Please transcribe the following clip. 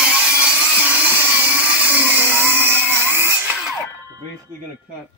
We're basically going to cut.